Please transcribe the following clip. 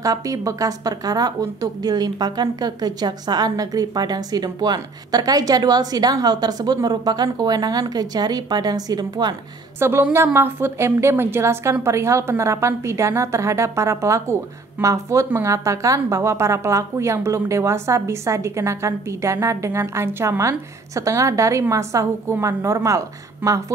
Melengkapi bekas perkara untuk dilimpahkan ke Kejaksaan Negeri Padang Sidempuan. Terkait jadwal sidang, hal tersebut merupakan kewenangan Kejari Padang Sidempuan. Sebelumnya, Mahfud MD menjelaskan perihal penerapan pidana terhadap para pelaku. Mahfud mengatakan bahwa para pelaku yang belum dewasa bisa dikenakan pidana dengan ancaman setengah dari masa hukuman normal. Mahfud